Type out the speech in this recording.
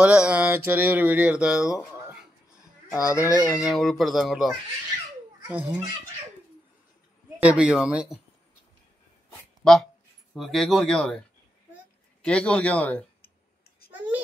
അതുപോലെ ചെറിയൊരു വീഡിയോ എടുത്തായിരുന്നു, അതുങ്ങളെ ഞാൻ ഉൾപ്പെടുത്താം കേട്ടോ. കേൾപ്പിക്കും മമ്മി. ബാ, കേക്ക് മുറിക്കാന്ന് പറയാ, കേക്ക് മുറിക്കാന്ന് പറയാ.